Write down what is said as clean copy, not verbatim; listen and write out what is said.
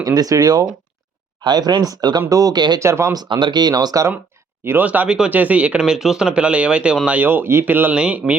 In this video. Hi friends, welcome to KHR Farms. అందరికీ నమస్కారం. ఈరోజు టాపిక్ వచ్చేసి ఇక్కడ మీరు చూస్తున్న పిల్లలు ఏవైతే ఉన్నాయో ఈ పిల్లల్ని మీ